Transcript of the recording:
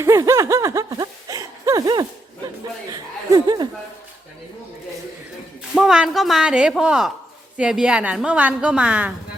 เมื่อวานก็มาเด้พ่อ เสียเบียร์น่ะเมื่อวานก็มา